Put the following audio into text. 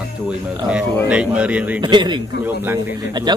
ជួយមើលគ្នាដេកមើលរៀងរៀង រៀងខ្លួន យកកម្លាំងរៀងរៀង អញ្ចឹង។